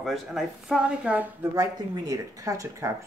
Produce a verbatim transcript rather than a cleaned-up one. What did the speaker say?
And I finally got the right thing we needed, custard cups.